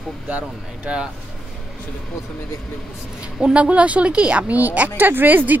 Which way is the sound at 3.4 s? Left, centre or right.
Right.